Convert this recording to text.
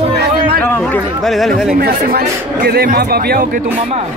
Dale, dale, dale. Quedé más babeado que tu mamá.